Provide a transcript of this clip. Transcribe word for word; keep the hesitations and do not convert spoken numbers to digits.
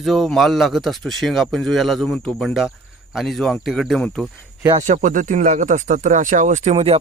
जो माल लागत असतो, शेंग आपण जो याला जो म्हणतो बंडा आणि जो अंगठेगड्डे म्हणतो, हे अशा पद्धतीने लागत असतात. तर अशा अवस्थेमध्ये.